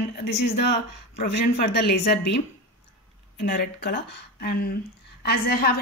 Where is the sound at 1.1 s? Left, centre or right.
Left.